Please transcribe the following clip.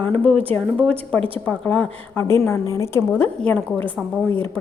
அனுபவித்து அனுபவித்து படித்து பார்க்கலாம் அப்படின்னு நான் நினைக்கும் போது எனக்கு ஒரு சம்பவம் ஏற்பட்டு.